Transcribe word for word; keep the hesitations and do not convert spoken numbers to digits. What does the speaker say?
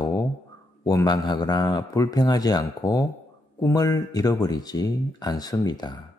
원망하거나 불평하지 않고 꿈을 잃어버리지 않습니다.